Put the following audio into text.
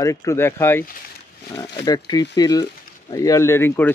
আরেকটু দেখাই, এটা ট্রিপল ইয়ার লেয়ারিং করে।